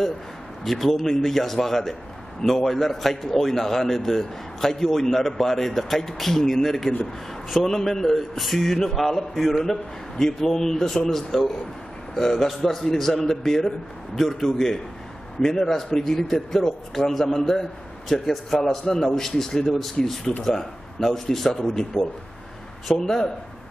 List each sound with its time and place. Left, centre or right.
0.7 s a man's voice: centre